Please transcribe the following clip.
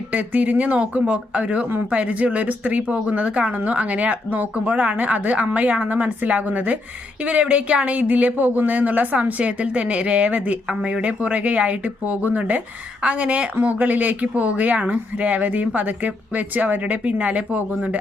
തിരിഞ്ഞു നോക്കുമ്പോൾ ഒരു പരിചയമുള്ള ഒരു സ്ത്രീ പോകുന്നത് കാണുന്നു. അങ്ങനെ നോക്കുമ്പോഴാണ് അത് അമ്മയാണെന്ന് മനസ്സിലാകുന്നത്. ഇവരെവിടേക്കാണ് ഇതിലെ പോകുന്നത് എന്നുള്ള സംശയത്തിൽ തന്നെ രേവതി അമ്മയുടെ പുറകെയായിട്ട് പോകുന്നുണ്ട്. അങ്ങനെ മുകളിലേക്ക് പോവുകയാണ്. രേവതിയും പതുക്കെ വെച്ച് അവരുടെ പിന്നാലെ പോകുന്നുണ്ട്.